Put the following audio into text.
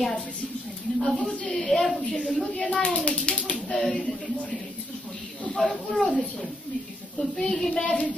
Αφού έκοψε λουλούδια, να ένας τύπος το είδε το κορίτσι. Το παρακολούθησε. Το πήγε μέχρι.